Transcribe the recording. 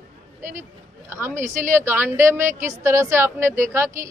नहीं, हम इसीलिए गांडे में किस तरह से आपने देखा कि